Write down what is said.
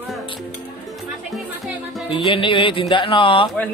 Piye nek dindakno?